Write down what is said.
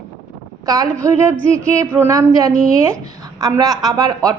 কাল ভৈরবজিকে প্রণাম জানিয়ে আমরা আবার।